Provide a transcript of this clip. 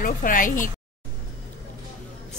Fry he.